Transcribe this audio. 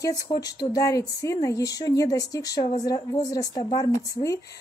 Отец хочет ударить сына, еще не достигшего возраста бар-мицвы,